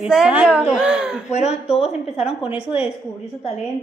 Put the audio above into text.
Serio? Exacto. Y todos empezaron con eso de descubrir su talento.